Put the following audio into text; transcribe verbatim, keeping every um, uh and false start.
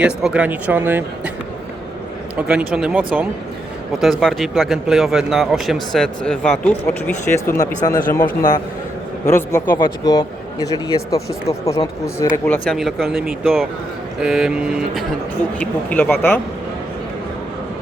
Jest ograniczony, ograniczony mocą, bo to jest bardziej plug and playowe na osiemset watów. Oczywiście jest tu napisane, że można rozblokować go, jeżeli jest to wszystko w porządku z regulacjami lokalnymi, do ym, dwóch i pół kilowata.